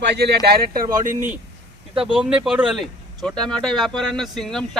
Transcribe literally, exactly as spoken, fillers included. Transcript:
पाहिजे या डायरेक्टर बॉडींनी. तिथं बोंब नाही पडू राहिले. छोट्या मोठ्या व्यापाऱ्यांना सिंगम.